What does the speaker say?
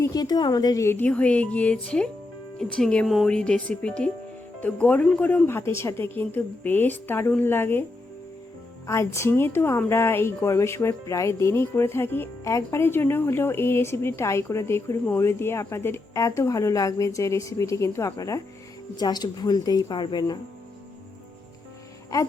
এদিকে তো আমাদের রেডি হয়ে গিয়েছে ঝিঙে মৌরি রেসিপিটি। তো গরম গরম ভাতের সাথে কিন্তু বেশ দারুণ লাগে। আর ঝিঙে তো আমরা এই গরমের সময় প্রায় দিনই করে থাকি। একবারের জন্য হলেও এই রেসিপিটি ট্রাই করে দেখুন মৌরি দিয়ে, আপনাদের এত ভালো লাগবে যে রেসিপিটি কিন্তু আপনারা জাস্ট ভুলতেই পারবেন না। এত।